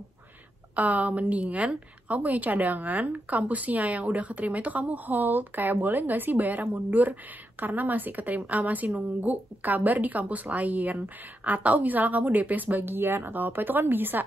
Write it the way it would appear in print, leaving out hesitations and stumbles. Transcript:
Mendingan kamu punya cadangan, kampusnya yang udah keterima itu kamu hold, kayak boleh nggak sih bayarnya mundur karena masih keterima, masih nunggu kabar di kampus lain, atau misalnya kamu DP sebagian atau apa, itu kan bisa.